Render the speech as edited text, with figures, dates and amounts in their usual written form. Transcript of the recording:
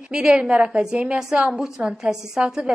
Milli Elmlər Akademiyası, Ombudsman təsisatı və